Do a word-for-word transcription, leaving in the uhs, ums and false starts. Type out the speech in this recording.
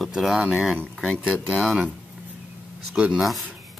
Flipped it on there and cranked that down, and it's good enough.